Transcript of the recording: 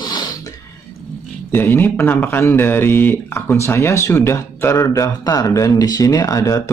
Ya, ini penampakan dari akun saya sudah terdaftar dan di sini ada